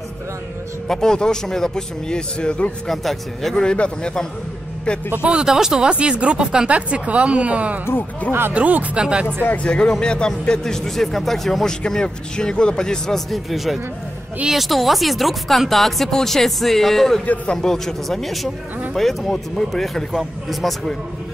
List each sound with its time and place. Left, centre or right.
0.8 s speech: centre
2.9 s speech: centre
3.5 s speech: centre
5.2 s speech: centre
8.3 s speech: right
8.5 s speech: right
9.6 s speech: left; by 11.7 s centre
11.8 s speech: centre